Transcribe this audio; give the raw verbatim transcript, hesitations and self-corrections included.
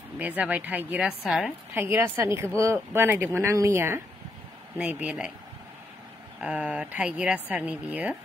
बे जाबाय थाइगिर आसार। थाइगिर आसारनिखौबो बानायदोंमोन आं मैया। नैबेलाय थाइगिर आसारनि बियो।